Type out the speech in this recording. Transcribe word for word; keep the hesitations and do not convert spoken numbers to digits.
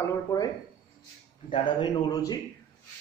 কালৰ পৰাই দাদাভাই নৌৰজী।